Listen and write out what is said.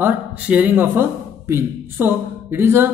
Or shearing of a pin. So it is a